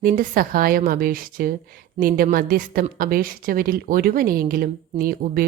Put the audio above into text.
നിന്റെ സഹായം അപേക്ഷിച്ച് നിന്റെ മധ്യസ്ഥം അപേക്ഷിച്ചവരിൽ ഒരുവനെയെങ്കിലും നീ.